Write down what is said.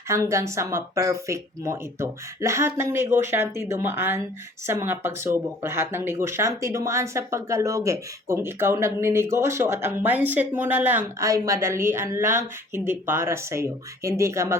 Hanggang sa ma-perfect mo ito. Lahat ng negosyante dumaan sa mga pagsubok. Lahat ng negosyante dumaan sa pagkalugi. Kung ikaw nagninegosyo at ang mindset mo na lang ay madalian lang, hindi para sa iyo. Hindi ka